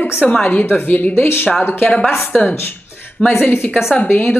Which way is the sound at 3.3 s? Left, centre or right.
Left.